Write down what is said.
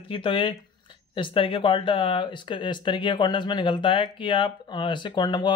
की तो ये इस तरीके इस तरीके के कॉन्डम्स में निकलता है कि आप ऐसे कॉन्डम को।